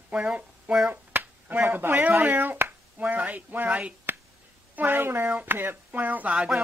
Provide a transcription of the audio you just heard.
Wow, wow, I talk about tight, tight, tight, tight, pimp, saga.